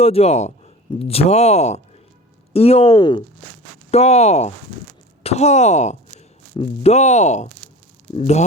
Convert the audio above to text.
জ, ঝ, ইয়, ট, ঠ, ড, ঢ।